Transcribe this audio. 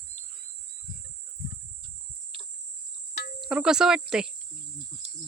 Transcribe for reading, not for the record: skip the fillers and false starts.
अरे, कसं वाटतंय?